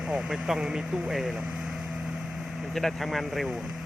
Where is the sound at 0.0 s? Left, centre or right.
Centre.